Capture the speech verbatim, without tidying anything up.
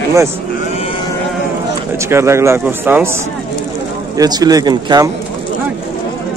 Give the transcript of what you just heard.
Emas. Ichkaridagilarni ko'rsatamiz. Echki lekin kam.